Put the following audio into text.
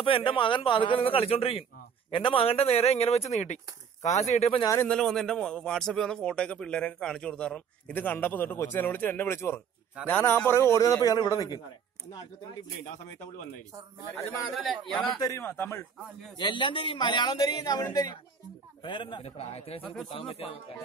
അപ്പൊ എന്റെ മകൻ പതുക്കെ നിന്ന് കളിച്ചോണ്ടിരിക്കും. എന്റെ മകന്റെ നേരെ ഇങ്ങനെ വെച്ച് നീട്ടി കാശ് കിട്ടിയപ്പോ ഞാൻ ഇന്നലെ വന്ന് എന്റെ വാട്സപ്പിൽ വന്ന ഫോട്ടോ ഒക്കെ പിള്ളേരൊക്കെ കാണിച്ചു കൊടുത്തു. കാരണം ഇത് കണ്ടപ്പോ തൊട്ട് കൊച്ചു എന്നെ വിളിച്ച് പറഞ്ഞു. ഞാൻ ആ പുറകെ ഓടി വന്നപ്പോ ഇയാൾ ഇവിടെ നിൽക്കും. തമിഴ് എല്ലാം തരും, മലയാളം തരും, തമിഴും തരും.